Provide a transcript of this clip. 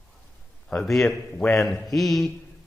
Howbeit, when he